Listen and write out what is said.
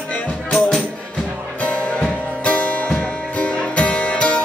And gold.